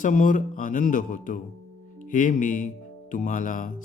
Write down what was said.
समोर आनंद होतो, हे मी तुम्हाला.